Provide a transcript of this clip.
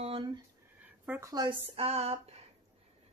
On for a close up.